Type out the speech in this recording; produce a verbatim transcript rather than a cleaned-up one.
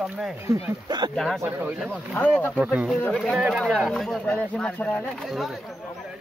ରଖ।